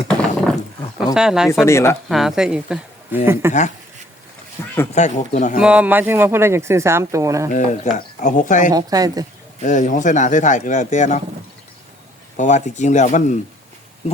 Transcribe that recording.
ผู้ชายหลายคน มีเท่านี้ละ หาใส่อีกนะ แม่นฮะใส่หกตัวเนาะฮะ บ่หมายถึงว่าผู้ใดอยากซื้อสามตัวนะ เออก็เอาหกใส่ เอาหกใส่ติ เออหกใส่หน้าใส่ท้ายก็แล้วแต่เนาะเพราะว่าที่จริงแล้วมัน